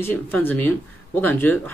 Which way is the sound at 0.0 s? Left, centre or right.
Centre.